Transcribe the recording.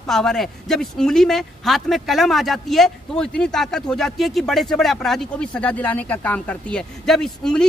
Power है। जब इस उंगली में हाथ में कलम आ जाती है तो वो इतनी ताकत हो जाती है कि बड़े से बड़े अपराधी को भी सजा दिलाने का काम करती है। जब इस उंगली।